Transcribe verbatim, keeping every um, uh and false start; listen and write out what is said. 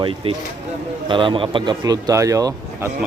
Y T para makapag-upload tayo at.